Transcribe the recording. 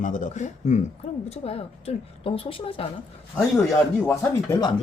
하거든. 그래? 음. 그럼 묻혀봐요. 좀 너무 소심하지 않아? 아 이거 야, 니 와사비 별로 안 좋아.